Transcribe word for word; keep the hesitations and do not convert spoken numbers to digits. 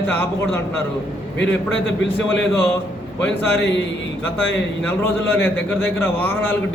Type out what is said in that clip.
ఆపకూడదు అంటున్నారు. మీరు ఎప్పుడైతే బిల్స్ ఇవ్వలేదో పోయినసారి ఈ గత ఈ నెల రోజుల్లోనే దగ్గర దగ్గర వాహనాలకు.